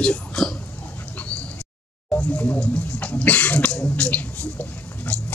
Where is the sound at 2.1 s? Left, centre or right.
Left.